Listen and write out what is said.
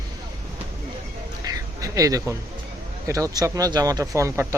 এই দেখুন, এটা হচ্ছে আপনার জামাটার ফ্রন্ট পার্টটা।